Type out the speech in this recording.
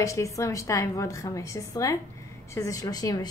יש לי 22 ועוד 15, שזה 36.